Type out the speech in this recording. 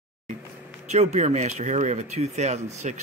Joe Beermaster here. We have a 2006